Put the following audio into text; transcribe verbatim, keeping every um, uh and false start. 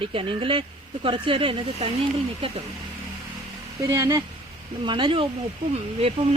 അടിക്കാൻ, എങ്കിലേ ഇത് കുറച്ച് നേരം അതിനകത്ത് തങ്ങിയെങ്കിലും നിൽക്കത്തുള്ളൂ. പിന്നെ ഞാൻ മണലും ഉപ്പും വേപ്പും.